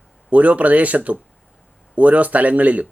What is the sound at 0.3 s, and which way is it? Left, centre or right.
Speech, right.